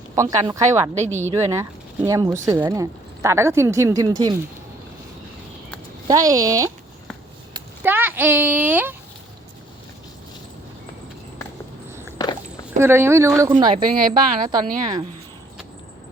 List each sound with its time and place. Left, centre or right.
0.2 s speech: centre
6.1 s speech: centre
7.5 s a sound: centre
12.1 s walk: centre
12.8 s a woman's voice: centre